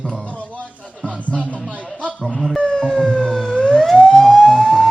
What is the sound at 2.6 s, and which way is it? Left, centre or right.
Siren, centre.